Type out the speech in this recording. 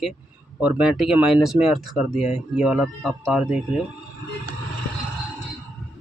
और बैटरी के माइनस में अर्थ कर दिया है। ये वाला आप तार देख रहे हो।